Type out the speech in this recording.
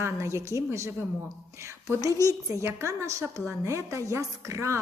На якій ми живемо. Подивіться, яка наша планета яскрава.